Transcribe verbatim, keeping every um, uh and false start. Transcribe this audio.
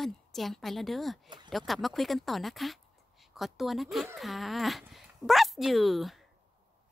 แจงไปแล้วเด้อ เดี๋ยวกลับมาคุยกันต่อนะคะ ขอตัวนะคะค่ะ Bless you.